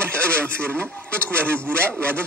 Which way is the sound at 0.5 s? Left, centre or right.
Left.